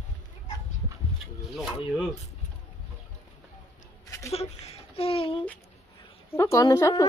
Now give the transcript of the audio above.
Nó còn nó sắp.